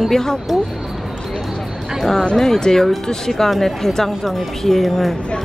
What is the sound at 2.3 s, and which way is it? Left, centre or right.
Speech, centre.